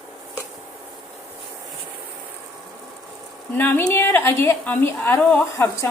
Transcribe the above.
নামিয়ে নেওয়ার আগে আমি আরও হাফ।